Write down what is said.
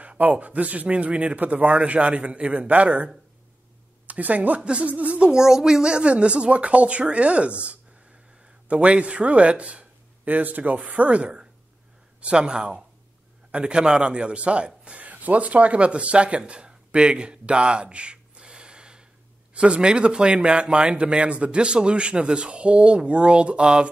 Oh, this just means we need to put the varnish on even, even better. He's saying, look, this is the world we live in. This is what culture is. The way through it is to go further somehow and to come out on the other side. So let's talk about the second big dodge. He says, maybe the plain mind demands the dissolution of this whole world of